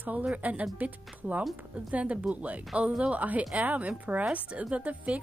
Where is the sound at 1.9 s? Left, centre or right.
Right.